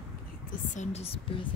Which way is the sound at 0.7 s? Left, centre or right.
Left.